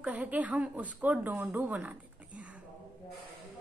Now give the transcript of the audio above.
कह के हम उसको डोंडू बना देते हैं।